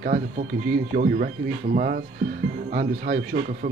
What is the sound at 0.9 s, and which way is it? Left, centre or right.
Speech, right.